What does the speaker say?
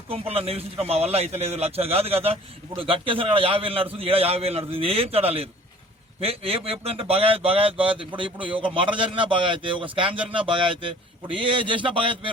కుంపల్లో నివసించడం మా వల్ల అయితే లేదు. లక్ష కాదు కదా, ఇప్పుడు ఘట్కేసర్ కాడ 50,000 నడుస్తుంది, ఈడ 50,000 నడుస్తుంది, ఏం తేడా లేదు. ఎప్పుడంటే బగాయత్ బగాయత్ బగాయత్. ఇప్పుడు ఒక మర్డర్ జరిగినా బగాయతే, ఒక స్కామ్ జరిగినా బగాయతే, ఇప్పుడు ఏ చేసినా బగాయత్ పేరు.